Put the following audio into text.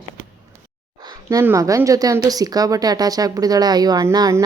ನನ್ನ ಮಗನ ಜೊತೆ ಅಂತೂ ಸಿಕ್ಕಾಪಟ್ಟೆ ಅಟ್ಯಾಚ್ ಆಗಿಬಿಟ್ಟಿದ್ದಾಳೆ. ಅಯ್ಯೋ ಅಣ್ಣ ಅಣ್ಣ.